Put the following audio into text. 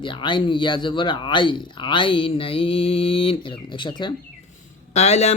আইন ইয়া জবর I, আইনাইন, এরকম একসাথে। আলাম।